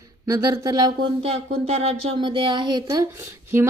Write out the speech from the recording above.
नदर तलाव कोणत्या कोणत्या राज्यामध्ये आहे? तर.